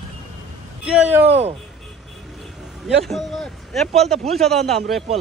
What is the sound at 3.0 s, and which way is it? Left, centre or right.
A man's voice, centre.